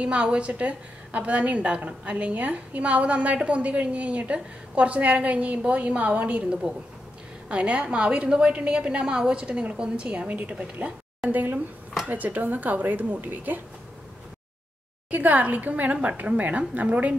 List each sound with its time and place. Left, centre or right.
0.0 s a woman's voice: right
12.1 s a woman's voice: right
15.0 s a woman's voice: right